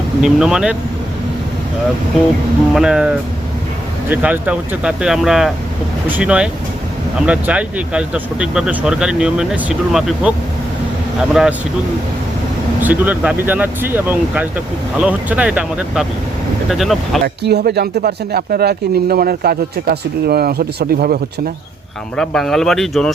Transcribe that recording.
নিম্নমানের, খুব মানে যে কাজটা হচ্ছে তাতে আমরা খুব খুশি নয়। আমরা চাই যে কাজটা সঠিকভাবে সরকারি নিয়ম মেনে শিডিউল মাফিক হোক। আমরা শিডিউলের দাবি জানাচ্ছি এবং কাজটা খুব ভালো হচ্ছে না, এটা আমাদের দাবি, এটা যেন ভালো। কিভাবে জানতে পারছেন আপনারা কি নিম্নমানের কাজ হচ্ছে, কাজ সঠিকভাবে হচ্ছে না? আমরা বাঙালবাড়ি জন।